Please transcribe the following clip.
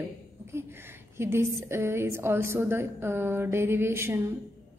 Okay, this is also the derivation.